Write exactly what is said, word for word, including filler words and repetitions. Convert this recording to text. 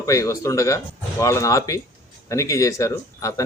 పై వస్తుండగా వాళ్ళని ఆపి తనిఖీ చేశారు. ఆ.